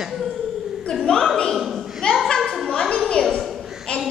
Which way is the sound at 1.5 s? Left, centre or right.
Centre.